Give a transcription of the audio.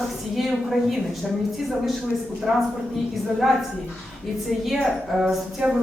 Всієї України. Чернівці залишились у транспортній ізоляції, і це є суттєвою.